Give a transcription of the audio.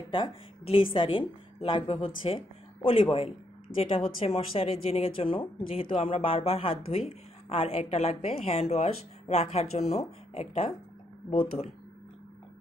একটা গ্লিসারিন, লাগবে হচ্ছে অলিভ অয়েল, যেটা হচ্ছে ময়শ্চারাইজিংয়ের জন্য, যেহেতু আমরা বারবার হাত ধুই। আর একটা লাগবে হ্যান্ড ওয়াশ রাখার জন্য একটা বোতল।